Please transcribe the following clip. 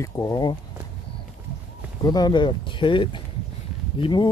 있고, 그 다음에